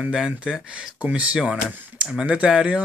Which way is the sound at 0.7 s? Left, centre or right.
Right.